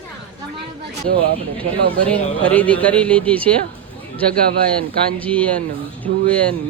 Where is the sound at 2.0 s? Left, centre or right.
Centre.